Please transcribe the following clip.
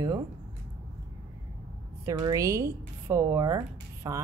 3, 4, 5.